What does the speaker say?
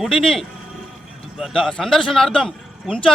గుడిని సందర్శనార్థం ఉంచాలి.